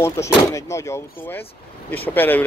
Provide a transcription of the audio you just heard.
Pontos, hiszen egy nagy autó ez, és ha beleül